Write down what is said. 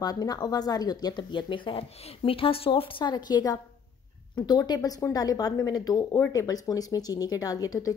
बाद में ना आवाज़ आ रही होती है तबीयत में। खैर मीठा सॉफ्ट सा रखिएगा। 2 टेबल स्पून डाले, बाद में मैंने 2 और टेबल स्पून इसमें चीनी के डाल दिए थे। तो।